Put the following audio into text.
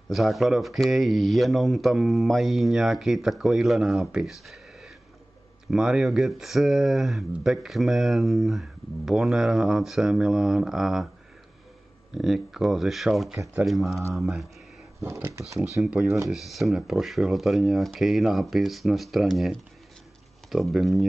Základovky, jenom tam mají nějaký takovýhle nápis. Mario Götze, Beckman, Bonera, AC Milan a někoho ze Schalke tady máme. No, tak to se musím podívat, jestli jsem neprošvihl tady nějaký nápis na straně. To by mě